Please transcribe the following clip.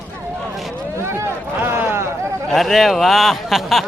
અરે વાહ.